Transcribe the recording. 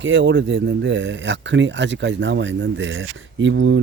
꽤 오래됐는데 약흔이 아직까지 남아 있는데 이분.